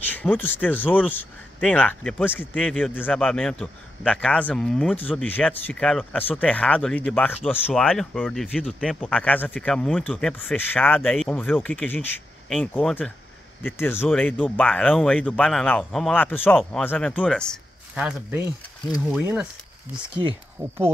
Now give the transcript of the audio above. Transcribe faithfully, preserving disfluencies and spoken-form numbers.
Muitos tesouros tem lá. Depois que teve o desabamento da casa, muitos objetos ficaram soterrados ali debaixo do assoalho. Por devido tempo, a casa ficar muito tempo fechada aí. Vamos ver o que que a gente encontra de tesouro aí do Barão aí do Bananal. Vamos lá, pessoal, umas aventuras. Casa bem em ruínas. Diz que o porão